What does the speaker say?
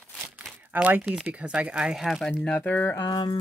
I like these because I have another